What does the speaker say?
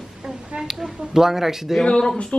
Belangrijkste deel. Ik wil er op mijn stoel.